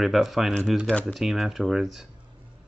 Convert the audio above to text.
About finding who's got the team afterwards.